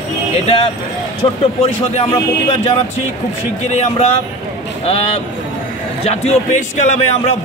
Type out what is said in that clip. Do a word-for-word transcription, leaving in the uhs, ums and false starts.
এটা ছোট্ট পরিষদে আমরা প্রতিবাদ জানাচ্ছি। খুব শিগগিরই আমরা জাতীয় প্রেস ক্লাবে আমরা।